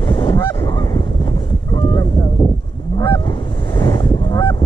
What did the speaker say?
You ready, Charlie?